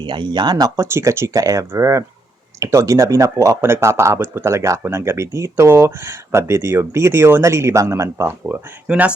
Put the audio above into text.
Ayan, ako, chika-chika ever. Ito, ginabi na po ako, nagpapaabot po talaga ako ng gabi dito, pa-video-video, nalilibang naman po ako. Yung nasa